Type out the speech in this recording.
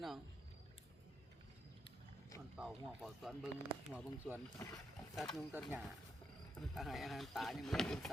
น้อง นอนเฝ้าฮั้วเฝ้าสวน เบิ่งฮั้วเบิ่งสวน ตัดหญ้งตัดหญ้า อาหารปลา ยังบ่ได้กินเช